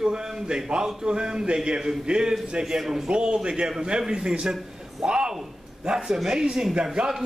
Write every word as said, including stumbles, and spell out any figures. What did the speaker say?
To him, they bowed to him, they gave him gifts, they gave him gold, they gave him everything. He said, wow, that's amazing that God